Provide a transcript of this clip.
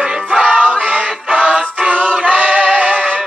Well it does today.